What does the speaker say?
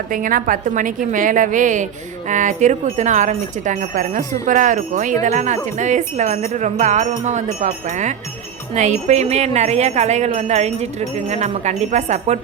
பார்த்தீங்கன்னா 10 மணிக்கு மேலவே தெருக்கூத்துன்னு ஆரம்பிச்சிட்டாங்க பாருங்கள். சூப்பராக இருக்கும். இதெல்லாம் நான் சின்ன வயசில் வந்துட்டு ரொம்ப ஆர்வமாக வந்து பார்ப்பேன். நான் இப்போயுமே நிறைய கலைகள் வந்து அழிஞ்சிட்ருக்குங்க. நம்ம கண்டிப்பாக சப்போர்ட்.